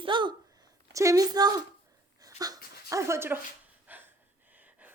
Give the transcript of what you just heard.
재밌어? 아이고, 어지러워.